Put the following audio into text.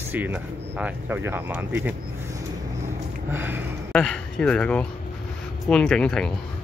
線啊，唉，又要行慢啲添。唉，呢度有個觀景亭。